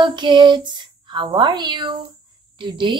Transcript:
Hello kids, how are you? Today